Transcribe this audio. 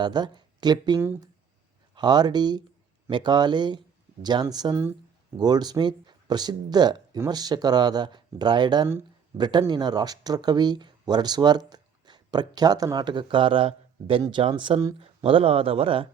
Kipling, Hardy, Macaulay, Johnson, Goldsmith, ಪ್ರಸಿದ್ಧ ವಿಮರ್ಶಕರಾದ ಡ್ರೈಡನ್, ಬ್ರಿಟನ್ನಿನ ರಾಷ್ಟ್ರಕವಿ Wordsworth, ಪ್ರಖ್ಯಾತ ನಾಟಕಕಾರ ಬೆನ್ ಜಾನ್ಸನ್ ಮೊದಲಾದವರ.